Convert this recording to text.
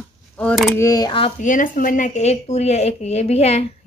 और ये आप ये ना समझना कि एक तूरी है, एक ये भी है।